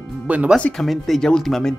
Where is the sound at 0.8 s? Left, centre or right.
Centre.